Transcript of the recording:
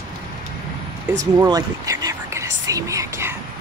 Is more likely they're never going to see me again.